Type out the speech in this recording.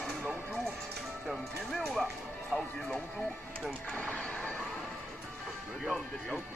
级龙珠等级6了，超级龙珠等，轮到你的小组。